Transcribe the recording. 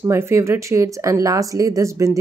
My favorite shades, and lastly this bindi.